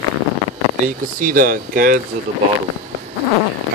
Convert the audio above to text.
And you can see the GANs at the bottom.